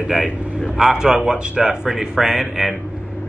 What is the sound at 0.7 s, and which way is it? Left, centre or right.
A man's voice, centre.